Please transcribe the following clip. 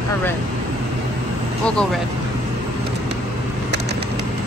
Or red. We'll go red.